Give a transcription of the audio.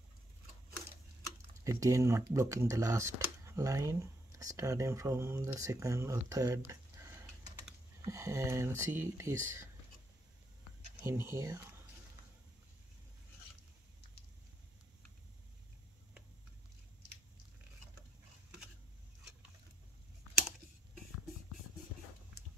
Again, not blocking the last line, starting from the second or third, and see it is in here.